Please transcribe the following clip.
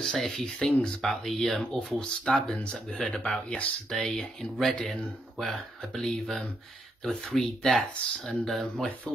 Say a few things about the awful stabbings that we heard about yesterday in Reading, where I believe there were 3 deaths, and my thoughts.